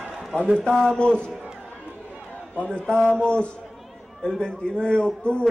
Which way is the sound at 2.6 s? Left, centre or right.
Centre.